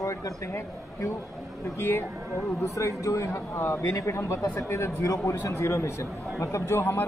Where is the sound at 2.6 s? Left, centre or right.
Left.